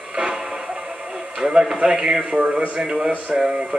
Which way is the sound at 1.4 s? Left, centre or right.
Centre.